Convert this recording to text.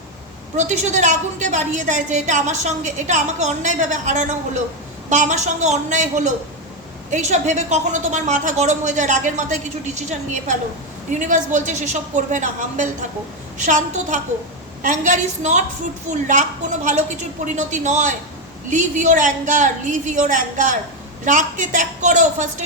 প্রতিশোধের আগুনকে বাড়িয়ে দেয় যে এটা আমার সঙ্গে, এটা আমাকে অন্যায়ভাবে হারানো হলো বা আমার সঙ্গে অন্যায় হলো, এইসব ভেবে কখনো তোমার মাথা গরম হয়ে যায়, রাগের মাথায় কিছু ডিসিশন নিয়ে ফেলো। ইউনিভার্স বলছে সেসব করবে না, হাম্বেল থাকো, শান্ত থাকো। Anger is not fruitful. রাগ কোনো ভালো কিছুর পরিণতি নয়। Leave your anger, leave your anger. রাগকে ত্যাগ করো। ফার্স্টে।